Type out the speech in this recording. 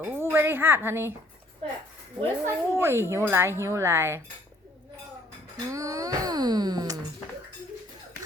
Ooh, very hot, honey. But โอ้ยหิวหลายหิวหลาย